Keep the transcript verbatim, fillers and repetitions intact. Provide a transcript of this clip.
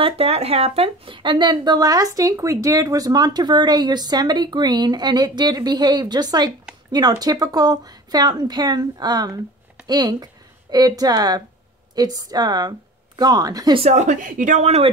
Let that happen. And then the last ink we did was Monteverde Yosemite Green, and it did behave just like, you know, typical fountain pen um, ink. It, uh, it's uh, gone. So you don't want to